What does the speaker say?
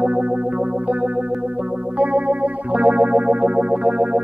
(no speech)